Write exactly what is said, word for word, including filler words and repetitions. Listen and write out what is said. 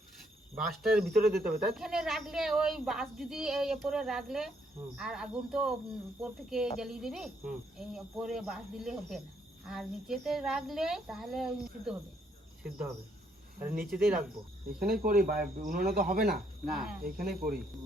বাঁশটার ভিতরে দিতে হবে, তাই? এখানে রাখলে ওই বাঁশ যদি এই উপরে রাখলে হুম। আর আগুন তো উম, উপর থেকে জ্বালিয়ে দেবে, হুম। এই উপরে বাঁশ দিলে হবে না, আর নিচেতে রাখলে তাহলে ওই সিদ্ধ হবে। সিদ্ধ হবে। তাহলে নিচেতেই রাখবো, এখানেই করি, বা- উনুনে তো হবে না। না। হ্যাঁ। এখানেই করি।